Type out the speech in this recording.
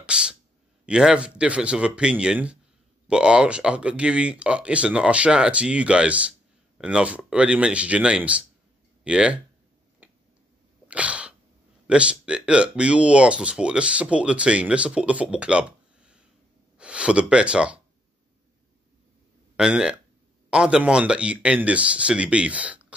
You have difference of opinion, but I'll give you, listen, I'll shout out to you guys, and I've already mentioned your names. Yeah? Let's look, we all Arsenal support. Let's support the team. Let's support the football club for the better. And I demand that you end this silly beef.